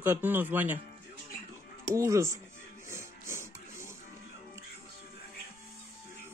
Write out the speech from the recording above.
Одно название. Ужас.